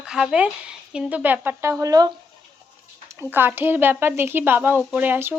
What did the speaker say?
খাবে, কিন্তু ব্যাপারটা হলো কাঠের ব্যাপার। দেখি বাবা ওপরে আসুক।